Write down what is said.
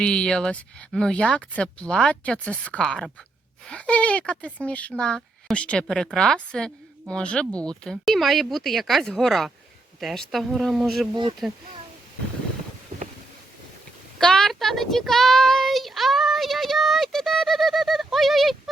Мріялась. Ну як це плаття, це скарб. Яка ти смішна. Ну, ще прикраси може бути. І має бути якась гора. Де ж та гора може бути? Карта, не тікай! Ай-яй-яй! Ти-да-да-да-да-да! Ой-ой-ой!